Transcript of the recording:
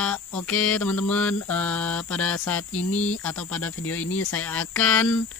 Oke teman-teman, pada saat ini atau pada video ini saya akan